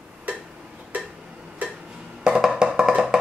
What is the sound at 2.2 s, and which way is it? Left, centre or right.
Wood block, centre.